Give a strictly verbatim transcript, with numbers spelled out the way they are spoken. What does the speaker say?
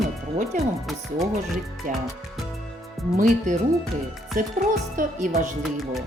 Протягом усього життя. Мити руки – це просто і важливо.